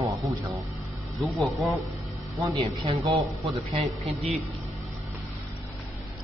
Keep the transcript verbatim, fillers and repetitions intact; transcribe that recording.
往后调。如果光光点偏高或者偏偏低。